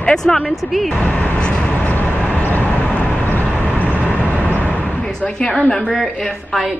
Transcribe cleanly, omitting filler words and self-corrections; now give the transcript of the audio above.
It's not meant to be. Okay, so I can't remember if I